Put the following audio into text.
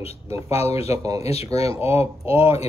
Them followers up on Instagram, all.